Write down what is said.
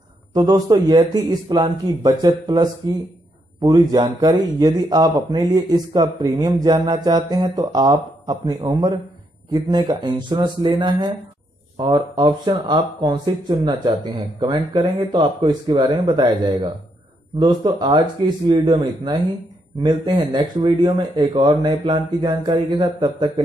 तो दोस्तों, यह थी इस प्लान की बचत प्लस की पूरी जानकारी। यदि आप अपने लिए इसका प्रीमियम जानना चाहते हैं तो आप अपनी उम्र, कितने का इंश्योरेंस लेना है और ऑप्शन आप कौन से चुनना चाहते हैं कमेंट करेंगे तो आपको इसके बारे में बताया जाएगा। दोस्तों, आज की इस वीडियो में इतना ही। मिलते हैं नेक्स्ट वीडियो में एक और नए प्लान की जानकारी के साथ। तब तक के